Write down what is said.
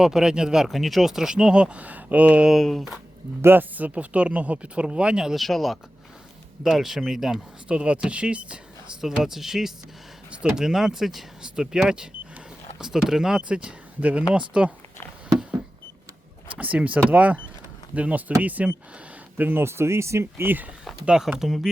Передня дверка. Нічого страшного, без повторного підфарбування, лише лак. Далі ми йдемо 126, 126, 112, 105, 113, 90, 72, 98, 98 і дах автомобіля.